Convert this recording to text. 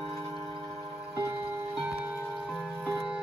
(no speech)